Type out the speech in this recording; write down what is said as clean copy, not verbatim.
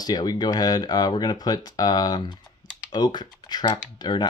We can go ahead. We're going to put oak trap, or not.